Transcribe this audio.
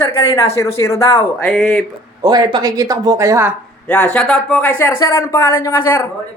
Sir kanina, 0-0 daw. Ay, okay, pakikita ko po kayo ha. Yeah, shout out po kay sir. Sir, anong pangalan nyo nga, sir?